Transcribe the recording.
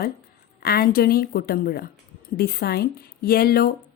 Antony Kuttampuzha. Design yellow.